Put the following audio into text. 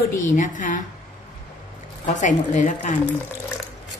ดีนะคะ ขอใส่หมดเลยละกัน